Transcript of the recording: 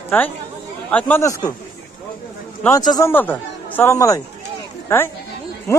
Hay? Aytmadingiz-ku. Necha so'm bo'ldi? Assalomu alaykum. Hay?